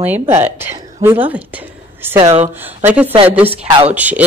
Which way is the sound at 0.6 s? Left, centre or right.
Centre.